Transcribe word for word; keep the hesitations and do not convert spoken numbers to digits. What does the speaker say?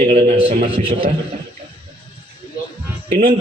ಗಳನ್ನು ಸಮರ್ಪಿಸುತ್ತಾ ಇನ್ನೊಂದು.